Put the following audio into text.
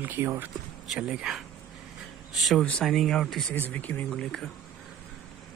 की ओर चले गए। So signing out, this is Vicky Vengurlekar.